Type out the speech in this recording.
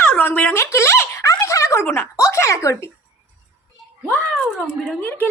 রং বেরঙের কেলে আমি খেলা করব না, ও খেলা করবে। ওয়াও, রং বেরঙের।